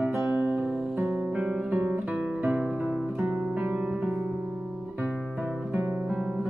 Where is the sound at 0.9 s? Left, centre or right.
Right.